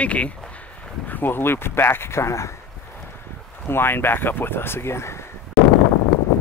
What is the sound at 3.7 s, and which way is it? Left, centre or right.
Speech, left.